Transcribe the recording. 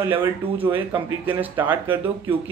Level 2 जो है complete करना स्टार्ट कर दो, क्योंकि।